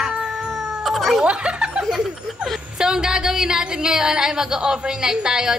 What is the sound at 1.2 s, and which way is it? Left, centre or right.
Speech, right.